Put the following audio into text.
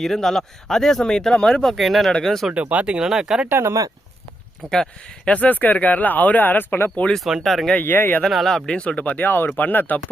இருந்தாலும் அதே சமயத்தில் மறுபக்கம் என்ன நடக்குதுன்னு சொல்லிட்டு பார்த்தீங்கன்னா கரெக்டாக நம்ம எஸ்எஸ்கே இருக்கார்ல, அவரு அரெஸ்ட் பண்ண போலீஸ் வந்துட்டாருங்க. ஏன் எதனால அப்படின்னு சொல்லிட்டு பார்த்தீங்கன்னா அவர் பண்ண தப்பு.